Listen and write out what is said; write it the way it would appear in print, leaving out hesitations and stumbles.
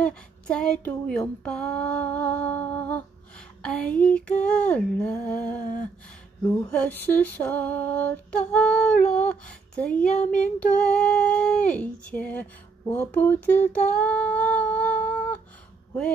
再度拥抱。爱一个人，如何厮守到老？怎样面对一切？我不知道。